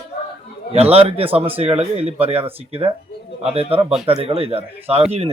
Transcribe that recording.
ಎಲ್ಲ ರೀತಿಯ ಸಮಸ್ಯೆಗಳಿಗೆ ಇಲ್ಲಿ ಪರಿಹಾರ ಸಿಕ್ಕಿದೆ. ಅದೇ ತರ ಭಕ್ತಾದಿಗಳು ಇದ್ದಾರೆ. ಸಂಜೀವಿನಿ.